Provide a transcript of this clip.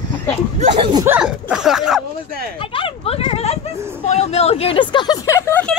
What was that? I got a booger. That's the spoiled milk. You're disgusting. Look at